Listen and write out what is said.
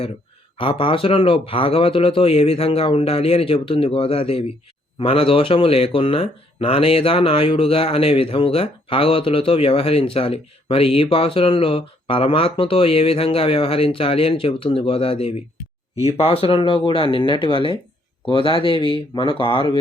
ఆ పాసురంలో భాగవతులతో ఏ విధంగా ఉండాలి అని చెబుతుంది గోదాదేవి. మన దోషము లేకున్నా నానేదా నాయుడుగా అనే విధముగా భాగవతులతో వ్యవహరించాలి. మరి ఈ పాసురంలో పరమాత్మతో ఏ విధంగా వ్యవహరించాలి అని చెబుతుంది గోదాదేవి. ఈ పాసురంలో కూడా నిన్నటి వలె గోదాదేవి మనకు 6.